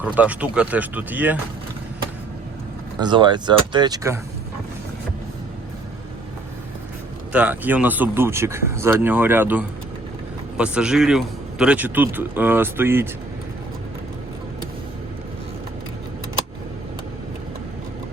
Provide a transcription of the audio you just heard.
Крута штука теж тут є. Називається аптечка. Так, є у нас обдувчик заднього ряду пасажирів. До речі, тут стоїть.